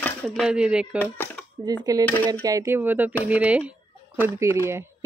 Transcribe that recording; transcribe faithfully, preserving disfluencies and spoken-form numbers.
मतलब ये देखो, जिसके लिए लेकर के आई थी वो तो पी नहीं रहे, खुद पी रही है।